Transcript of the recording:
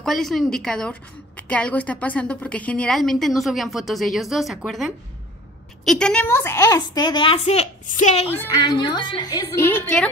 ¿Cuál es un indicador que algo está pasando? Porque generalmente no subían fotos de ellos dos, ¿se acuerdan? Y tenemos este de hace 6 años y quiero